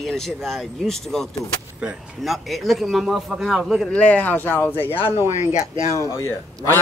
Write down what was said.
And the shit that I used to go through. Facts. No, look at my motherfucking house. Look at the last house I was at. Y'all know I ain't got down. Oh, yeah.